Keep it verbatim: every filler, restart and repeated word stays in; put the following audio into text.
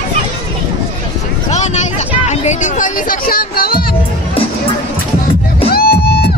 Oh, nice. I'm waiting for you, Saksham. Come on.